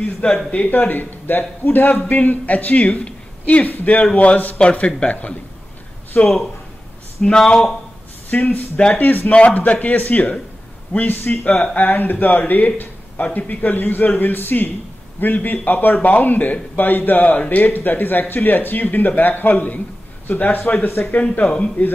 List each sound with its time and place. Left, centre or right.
0.5 s speech: left
7.2 s speech: centre
8.3 s speech: left